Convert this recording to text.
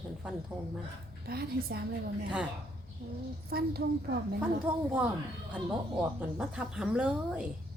พิ่นฟันธงมา ป้าดให้สามเลยบ่แม่ ค่ะ โอ้ฟันธงพร้อมแม่นบ่ ฟันธงพร้อมคันบ่ออกมันมาทับหำเลย